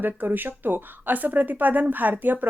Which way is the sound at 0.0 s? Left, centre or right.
Right.